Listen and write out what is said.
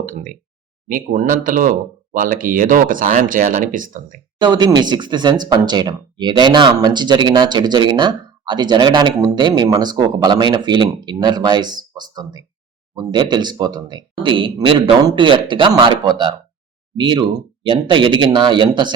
అవుతుంది. మీకు ఉన్నంతలో వాళ్ళకి ఏదో ఒక సహాయం చేయాలనిపిస్తుంది. ఐదవది మీ సిక్స్త్ సెన్స్ పనిచేయడం. ఏదైనా మంచి జరిగినా చెడు జరిగినా అది జరగడానికి ముందే మీ మనసుకు ఒక బలమైన feeling, inner voice వస్తుంది. ముందే తెలిసిపోతుంది. అది మీరు down to earth గా మారిపోతారు. మీరు ఎంత ఎదిగినా, ఎంత